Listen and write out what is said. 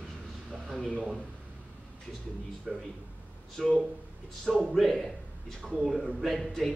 They're hanging on just in these very... So it's so rare, it's called a red date.